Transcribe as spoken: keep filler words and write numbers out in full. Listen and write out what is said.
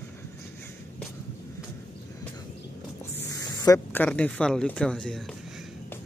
Vape Carnival juga Mas ya.